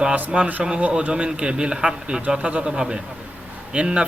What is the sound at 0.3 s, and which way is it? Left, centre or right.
A man's voice, right.